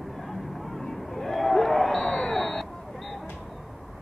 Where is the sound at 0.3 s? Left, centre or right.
Centre.